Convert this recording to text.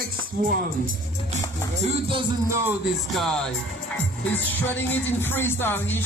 Next one. Who doesn't know this guy? He's shredding it in freestyle. He